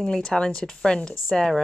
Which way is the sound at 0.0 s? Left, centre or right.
Centre.